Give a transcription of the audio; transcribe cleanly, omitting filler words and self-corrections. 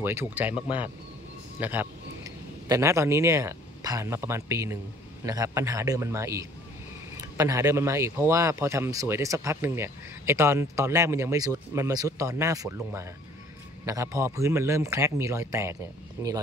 วยถูกใจมากๆนะครับ แต่ณตอนนี้เนี่ยผ่านมาประมาณปีหนึ่งนะครับ ปัญหาเดิมมันมาอีก ปัญหาเดิมมันมาอีก เพราะว่าพอทำสวยได้สักพักหนึ่งเนี่ยไอตอนแรกมันยังไม่ซุด มันมาซุดตอนหน้าฝนลงมานะครับ พอพื้นมันเริ่มแครกมีรอยแตกเนี่ยมีรอย